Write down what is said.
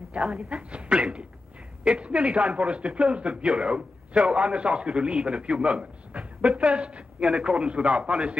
Mr. Oliver. Splendid. It's nearly time for us to close the bureau, so I must ask you to leave in a few moments. But first, in accordance with our policy,